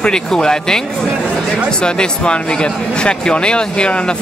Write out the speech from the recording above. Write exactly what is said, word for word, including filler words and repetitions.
Pretty cool, I think. So this one we get Shaq O'Neal here on the